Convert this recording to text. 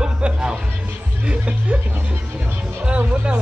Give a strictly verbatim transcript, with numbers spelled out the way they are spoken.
เอา เออมุดเอา.